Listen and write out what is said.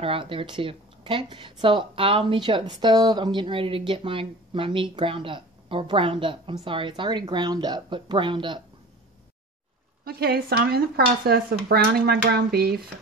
Out there too. Okay, so I'll meet you at the stove. I'm getting ready to get my meat ground up, or browned up. I'm sorry, it's already ground up, but browned up. Okay, so I'm in the process of browning my ground beef.